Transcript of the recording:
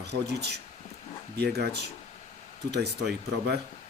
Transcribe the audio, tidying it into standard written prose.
Chodzić, biegać. Tutaj stoi probe.